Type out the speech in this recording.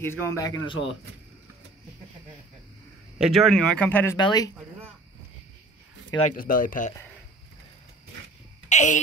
He's going back in his hole. Hey, Jordan, you want to come pet his belly? I do not. He liked his belly pet. Hey!